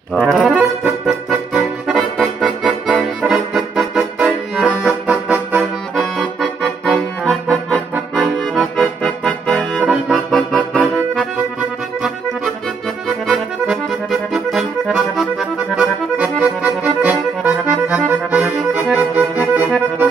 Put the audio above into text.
(no speech)